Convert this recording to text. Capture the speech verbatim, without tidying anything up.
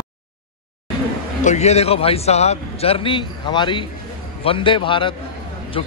तो ये देखो भाई साहब, जर्नी हमारी वंदे भारत जो।